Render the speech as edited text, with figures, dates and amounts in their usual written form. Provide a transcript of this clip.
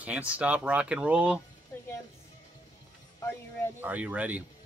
Can't Stop Rock and Roll. Against Are You Ready? Are You Ready?